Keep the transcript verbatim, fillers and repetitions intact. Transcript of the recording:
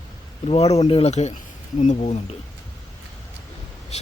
ഒരുപാട് വണ്ടികളൊക്കെ വന്ന് പോകുന്നുണ്ട്.